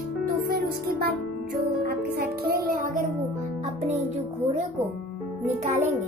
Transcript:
तो फिर उसके बाद जो आपके साथ खेल रहे हैं, अगर वो अपने जो घोड़े को निकालेंगे।